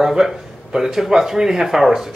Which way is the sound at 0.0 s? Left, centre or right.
Centre.